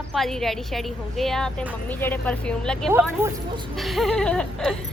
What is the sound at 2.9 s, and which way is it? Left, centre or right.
Speech, centre.